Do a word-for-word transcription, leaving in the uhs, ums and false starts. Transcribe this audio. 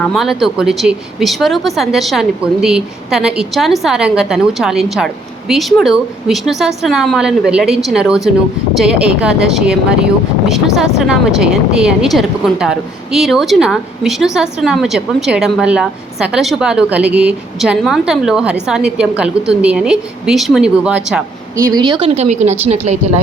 నామాలతో కొలిచి విశ్వరూప సందర్శాన్ని పొంది తన ఇచ్ఛానుసారంగా తనువు చాలించాడు. భీష్ముడు విష్ణు సహస్రనామాలను వెల్లడించిన రోజును జయ ఏకాదశి మరియు విష్ణు సహస్రనామ జయంతి అని జరుపుకుంటారు. ఈ రోజున విష్ణు సహస్రనామ జపం చేయడం వల్ల సకల శుభాలు కలిగి జన్మాంతంలో హరి సాన్నిధ్యం కలుగుతుంది అని భీష్ముని ఉవాచ. ఈ వీడియో కనుక మీకు నచ్చినట్లయితే లైక్.